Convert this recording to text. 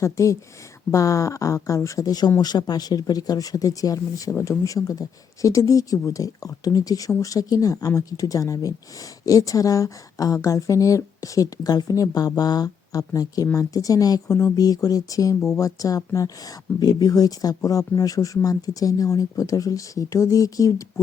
সাথে বা কারোর সাথে সমস্যা, পাশের বাড়ি কারোর সাথে, চেয়ারম্যানের সাথে বা জমি সংক্রান্ত, সেটা দিয়ে কি বোঝায়? অর্থনৈতিক সমস্যা কি না আমাকে একটু জানাবেন। এছাড়া গার্লফ্রেন্ডের বাবা আপনাকে মানতে চায় না, এখনও বিয়ে করেছেন, বউ বাচ্চা আপনার বেবি হয়েছে, তারপরও আপনার শ্বশুর মানতে চায় না, অনেক প্রতারণা, সেটাও দিয়ে কি?